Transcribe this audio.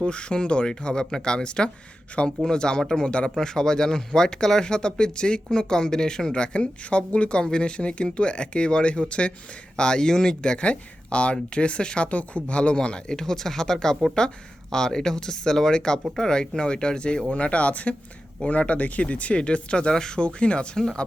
সুন্দর এটা হবে আপনার কামিজটা সম্পূর্ণ জামাটার মধ্যে। আর আপনারা সবাই জানেন হোয়াইট কালারের সাথে আপনি যেই কোনো কম্বিনেশন রাখেন, সবগুলি কম্বিনেশনই কিন্তু একেবারে হচ্ছে ইউনিক দেখায়, আর ড্রেসের সাথেও খুব ভালো মানায়। এটা হচ্ছে হাতার কাপড়টা, আর এটা হচ্ছে সালোয়ারের কাপড়টা। রাইট now এটার যে ওড়নাটা আছে, ওড়নাটা দেখিয়ে দিচ্ছি। এই ড্রেসটা যারা শৌখিন আছেন,